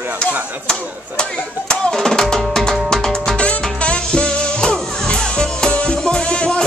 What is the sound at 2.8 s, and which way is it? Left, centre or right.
Music, centre.